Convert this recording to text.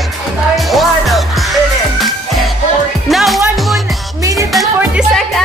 1 minute. Now, 1 minute and 40 seconds.